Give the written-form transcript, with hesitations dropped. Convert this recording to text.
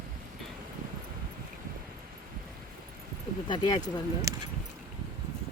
இப்போ தட்டியாச்சு பாருங்கள்.